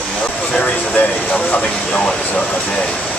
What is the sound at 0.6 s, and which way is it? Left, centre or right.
Speech, left.